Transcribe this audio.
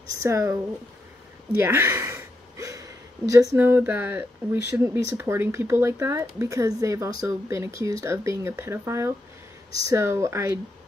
So, yeah. Just know that we shouldn't be supporting people like that because they've also been accused of being a pedophile. So I